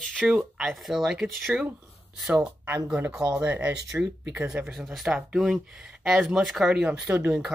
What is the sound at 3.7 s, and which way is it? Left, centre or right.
Speech, centre.